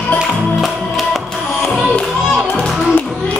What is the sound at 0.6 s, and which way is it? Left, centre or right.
Music, centre.